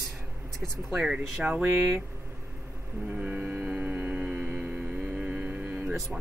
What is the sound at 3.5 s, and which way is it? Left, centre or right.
Hum, centre.